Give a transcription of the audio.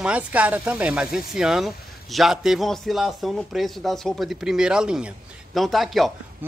Mais cara também, mas esse ano já teve uma oscilação no preço das roupas de primeira linha. Então tá aqui, ó.